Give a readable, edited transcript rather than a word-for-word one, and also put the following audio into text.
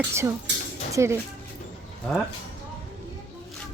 ছেড়ে। হ্যাঁ।